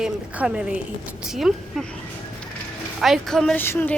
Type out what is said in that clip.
Bir kamerayı iyi tutayım. Ay, kamera şimdi.